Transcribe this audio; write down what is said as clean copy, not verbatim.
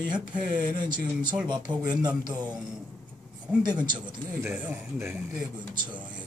이 협회는 지금 서울 마포구 연남동 홍대 근처거든요. 여기가요. 네. 홍대 근처에.